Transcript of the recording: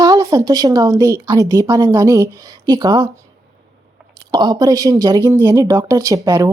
చాలా సంతోషంగా ఉంది అని దీపానంగానే ఇక ఆపరేషన్ జరిగింది అని డాక్టర్ చెప్పారు.